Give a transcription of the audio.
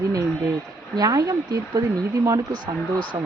15. நியாயம் தீர்ப்பது நீதிமானுக்கு சந்தோஷம்.